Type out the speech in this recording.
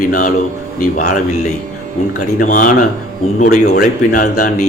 நீ வாழவில்லை. உன் கடினமான உன்னுடைய உழைப்பினால் தான் நீ.